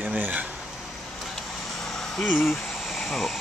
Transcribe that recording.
In here. Ooh. Oh.